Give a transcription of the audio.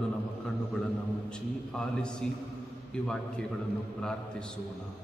ನಮ್ಮ ಕಣ್ಣುಗಳನ್ನು ಮುಚ್ಚಿ ಆಲಿಸಿ ಈ ವಾಕ್ಯಗಳನ್ನು ಪ್ರಾರ್ಥಿಸೋಣ.